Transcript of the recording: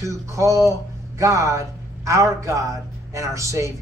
To call God our God and our Savior.